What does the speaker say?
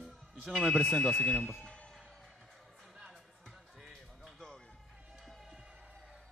Y yo no me presento, así que no pasa.